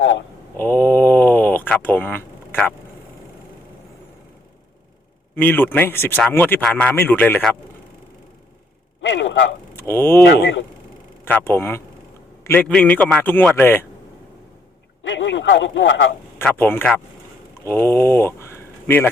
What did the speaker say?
ผม โอ้ ครับผมครับ มีหลุดไหม13งวดที่ผ่านมาไม่หลุดเลยเลยครับ ไม่หลุดครับ โอ้ ยังไม่หลุด ครับผม เลขวิ่งนี้ก็มาทุกงวดเลย เลขวิ่งเข้าทุกงวดครับ ครับผมครับ โอ้ นี่แหละ